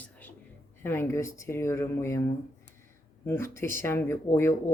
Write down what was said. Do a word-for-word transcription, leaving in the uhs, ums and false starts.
Hemen gösteriyorum oyamı. Muhteşem bir oya.